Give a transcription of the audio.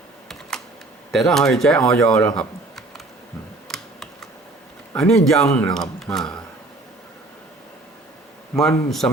แต่ถ้าเฮาใจ๊ อย. แล้วครับ อันนี้ยังนะครับ มันสำ